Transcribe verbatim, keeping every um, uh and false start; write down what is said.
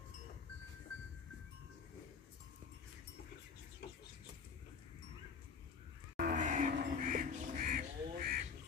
(no speech)